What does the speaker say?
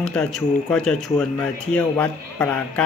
ตาชูก็จะชวนมาเที่ยววัดปลา